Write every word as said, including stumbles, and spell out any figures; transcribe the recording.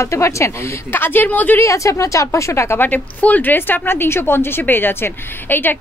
ভাবতে পারছেন? কাজের মজুরি আছে আপনার চার পাঁচশো টাকা, বাট ফুল ড্রেসটা আপনার তিনশো পঞ্চাশে পেয়ে যাচ্ছেন। এইটা।